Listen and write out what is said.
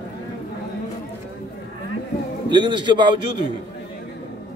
लेकिन इसके बावजूद भी।